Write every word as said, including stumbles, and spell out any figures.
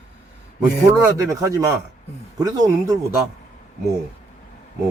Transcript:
뭐 예, 코로나 때문에 가지만 그래도 놈들보다 뭐, 뭐.